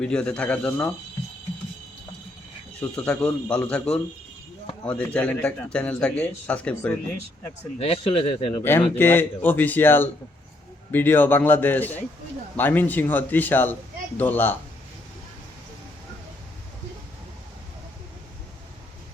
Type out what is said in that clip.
ভিডিওতে থাকার জন্য। সুস্থ থাকুন, ভালো থাকুন। আমাদের চ্যানেলটাকে সাবস্ক্রাইব করে দিন। MK official video Bangladesh, Mymensingh Trishal Dola.